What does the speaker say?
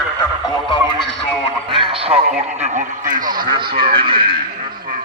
একটা কথা বলছি শোন, হিংসা করতে করতে শেষ হয়ে গেলি।